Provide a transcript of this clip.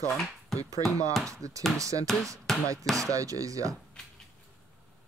On, we pre-marked the timber centres to make this stage easier.